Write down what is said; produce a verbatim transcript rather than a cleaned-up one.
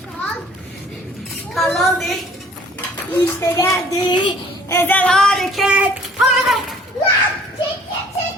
Kanaldı. İşte geldi. Özel hareket. Lan çekil çekil.